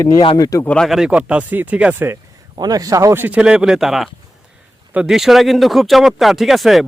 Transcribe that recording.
নিয়ে আমি একটু ঘোরাঘুরি করতেছি, ঠিক আছে। অনেক সাহসী ছেলে পেলে তারা। তো দৃশ্যটা কিন্তু খুব চমৎকার, ঠিক আছে।